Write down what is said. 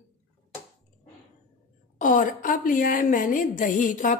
और अब लिया है मैंने दही, तो आप